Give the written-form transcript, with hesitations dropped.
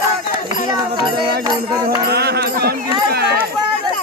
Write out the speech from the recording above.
इसी में पता चल रहा है कि उनका जो है।